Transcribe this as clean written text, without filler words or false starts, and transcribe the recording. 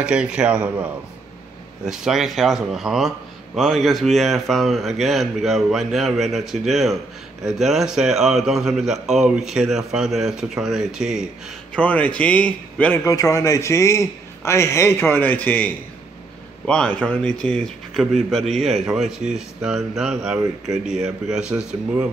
Second Chaos Emerald. The second Chaos Emerald, huh? Well, I guess we have found again because right now we have nothing to do. And then I say, oh, don't tell me that, oh, we cannot find it until 2018. 2018? We gotta go 2018? I hate 2018. Why? 2018 could be a better year. 2018 is not a good year because it's the move.